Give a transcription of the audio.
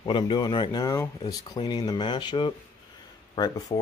What I'm doing right now is cleaning the mash up right before.